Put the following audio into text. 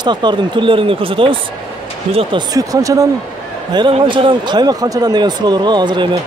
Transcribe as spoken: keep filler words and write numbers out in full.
Тактардын түрлөрүн көрсөтөбүз. Бул жакта сүт канчадан, айран канчадан, каймак канчадан деген суроолорго азыр эми.